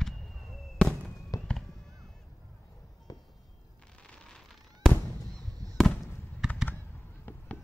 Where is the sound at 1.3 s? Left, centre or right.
Left.